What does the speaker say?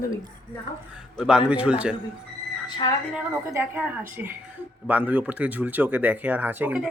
ওই বান্ধবী ঝুলছে। সারাদিন এখন ওকে দেখে আর হাসে। বান্ধবী ওপর থেকে ঝুলছে, ওকে দেখে আর হাসে। কিন্তু।